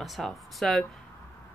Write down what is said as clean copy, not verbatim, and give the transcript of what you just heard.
Myself. So.